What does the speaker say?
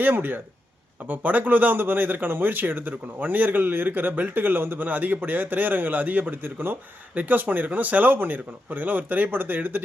முடியாது. அப்போ படக்குழு தான் வந்து பார்த்தீங்கன்னா இதற்கான முயற்சி எடுத்திருக்கணும். வன்னியர்கள் இருக்கிற பெல்ட்டுகளில் வந்து பார்த்தீங்கன்னா அதிகப்படியாக திரையரங்குகளை அதிகப்படுத்தியிருக்கணும், ரிக்வஸ்ட் பண்ணியிருக்கணும், செலவு பண்ணியிருக்கணும். புரியுதுங்களா? ஒரு திரைப்படத்தை எடுத்துட்டு.